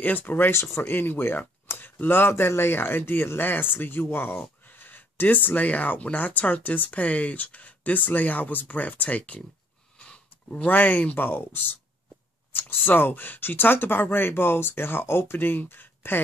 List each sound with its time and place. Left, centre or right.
0.0 s speech: left
0.5 s speech: left
0.8 s speech: left